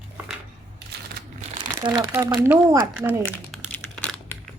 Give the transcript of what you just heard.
แล้วเราก็มานวดนั่นเอง